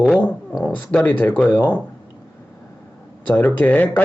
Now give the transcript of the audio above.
숙달이 될 거예요. 자, 이렇게.